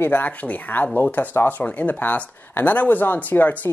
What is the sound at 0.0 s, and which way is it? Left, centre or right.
Speech, left.